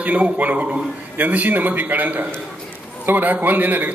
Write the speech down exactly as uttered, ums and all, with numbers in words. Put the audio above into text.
Na uku ko na huɗu, yanzu shine mafi karanta. Saboda haka wannan yana daga.